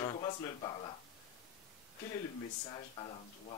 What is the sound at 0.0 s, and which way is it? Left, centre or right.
Speech, centre.